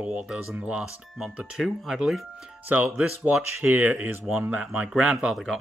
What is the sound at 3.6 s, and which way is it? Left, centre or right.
Speech, right.